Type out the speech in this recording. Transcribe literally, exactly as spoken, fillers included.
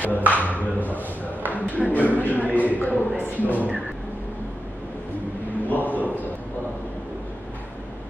촬영을 하러 가보겠습니다. 우악스럽잖아.